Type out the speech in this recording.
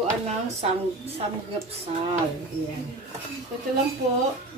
Ng samgyupsal. Ayan. So, ito lang po.